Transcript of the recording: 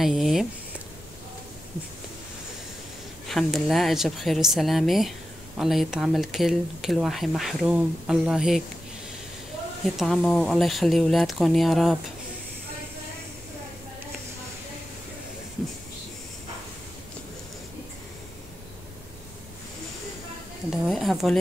الحمد لله اجى بخير وسلامة. الله يطعم الكل، كل واحد محروم الله هيك يطعمه، والله يخلي أولادكم يا رب. هذا.